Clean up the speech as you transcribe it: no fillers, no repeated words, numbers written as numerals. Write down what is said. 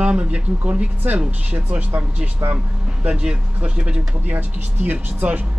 W jakimkolwiek celu, czy się coś tam gdzieś tam będzie, ktoś nie będzie mógł podjechać, jakiś tir czy coś.